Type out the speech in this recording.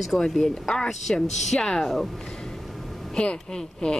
Is going to be an awesome show.